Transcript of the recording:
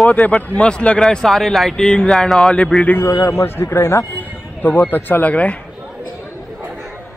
बहुत है, बट मस्त लग रहा है। सारे lighting and all, ये बिल्डिंग वगैरह मस्त दिख रहे हैं ना, तो बहुत अच्छा लग रहा है।